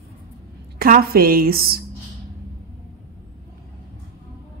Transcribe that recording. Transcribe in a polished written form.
Cafes.